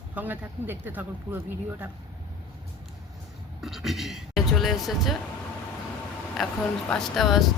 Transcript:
সঙ্গে থাকুন, দেখতে থাকুন পুরো ভিডিওটা। চলে এসেছে, এখন 5টা বাজতে।